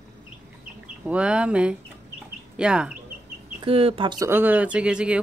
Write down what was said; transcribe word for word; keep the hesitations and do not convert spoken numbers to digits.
와메. 야, 그 밥솥, 어, 그, 저기, 저기.